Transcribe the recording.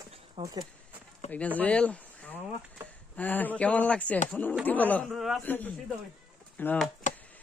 ওকে। জুয়েল, হ্যাঁ, কেমন লাগছে অনুভূতি বলো? রাস্তা একটু সিধা। হ্যাঁ।